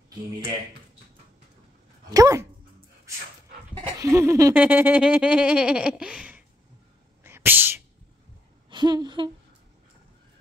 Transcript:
Give me that. Come on. Psh.